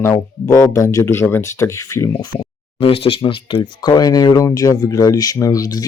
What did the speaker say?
Bo będzie dużo więcej takich filmów. My jesteśmy już tutaj w kolejnej rundzie, wygraliśmy już dwie.